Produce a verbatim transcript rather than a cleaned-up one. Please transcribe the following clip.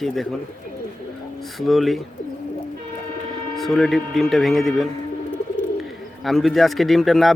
দেখুন, slowly slowly ডিমটা ভেঙে দিবেন। আমি যদি আজকে ডিমটা না